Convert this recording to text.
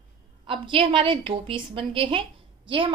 अब ये हमारे 2 पीस बन गए हैं। ये।